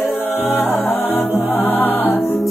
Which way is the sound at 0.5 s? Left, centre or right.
Left.